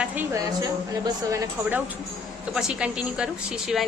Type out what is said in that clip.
થઈ ગયા છે અને બસ હવે એને ખવડાવું છું, તો પછી કન્ટિન્યુ કરું. શ્રી શિવાય.